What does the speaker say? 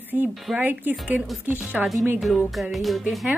किसी ब्राइड की स्किन उसकी शादी में ग्लो कर रही होती है।